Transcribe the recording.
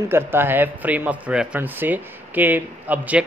करता है frame of reference से कि ऑब्जेक्ट।